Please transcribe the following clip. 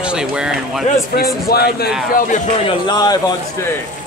Actually wearing one of his pieces right now. Wildman shall be appearing live on stage.